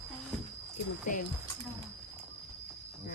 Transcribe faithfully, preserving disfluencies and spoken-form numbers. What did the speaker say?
กินหมกแตง